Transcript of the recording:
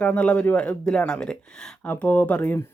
എന്നുള്ള ഇതിലാണ് അവർ. അപ്പോൾ പറയും.